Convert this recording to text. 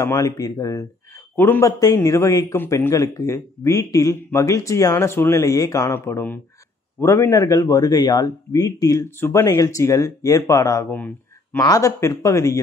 சமாளிப்பீர்கள். குடும்பத்தை நிர்வகிக்கும் பெண்களுக்கு வீட்டில் மகிழ்ச்சியான சூழ்நிலையே காணப்படும். உறவினர்கள் வருகையால் வீட்டில் சுப நிகழ்ச்சிகள் ஏற்பாடாகும். மாத பிற்பகுதியில்.